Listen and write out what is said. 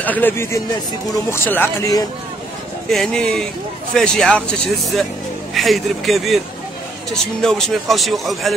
الأغلبية ديال الناس يقولوا مختل عقليا، يعني فاجعة تتهز حي درب كبير. تتمناو باش ما يبقاوش يوقعوا بحال.